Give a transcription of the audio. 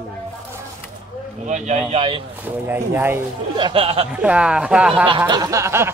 ตัวใหญ่ๆ ตัวใหญ่ๆ